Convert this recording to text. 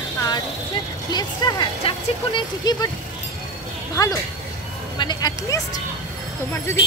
আর হচ্ছে প্লেসটা হ্যাঁ চাকচিক্য নেই ঠিকই, বাট ভালো, মানে অ্যাটলিস্ট তোমার যদি।